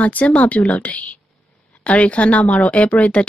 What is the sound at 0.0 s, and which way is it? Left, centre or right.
A woman's voice, left.